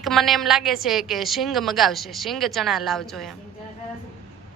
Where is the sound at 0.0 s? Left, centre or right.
Centre.